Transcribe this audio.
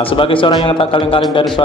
Sebagai seorang yang tak kaleng-kaleng dari